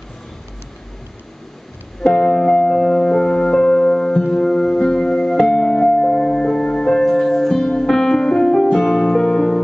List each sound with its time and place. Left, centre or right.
2.0 s music: left